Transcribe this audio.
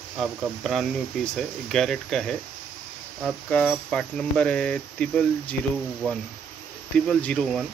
आपका brand new piece है, Garrett का है। आपका पार्ट नंबर है 0001, 0001।